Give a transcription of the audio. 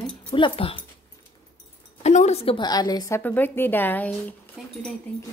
Wala pa. Anong oras ka ba alis? Happy birthday, Day. Thank you, Day. Thank you.